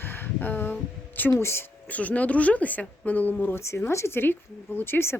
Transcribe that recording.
Чомусь, що ж не одружилися в минулому році, значить, рік получився.